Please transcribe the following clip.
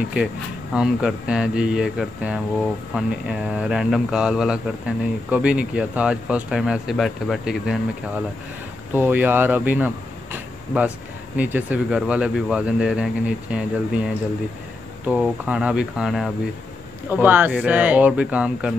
कि हम करते हैं जी, ये करते हैं, वो fun random call वाला करते हैं, नहीं कभी नहीं किया था। आज फर्स्ट टाइम ऐसे बैठे बैठे के ज़हन में ख्याल है। तो यार अभी ना बस नीचे से भी घर वाले भी आवाज़ें दे रहे हैं कि नीचे हैं, जल्दी हैं जल्दी, तो खाना भी खाना है अभी और फिर और भी काम करना।